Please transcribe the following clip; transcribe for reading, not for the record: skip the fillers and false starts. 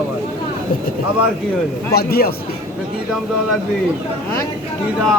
আবার কি হলো? বাদ দিয়ে আসবে। কি দাম দেওয়া লাগবে? কি দাম?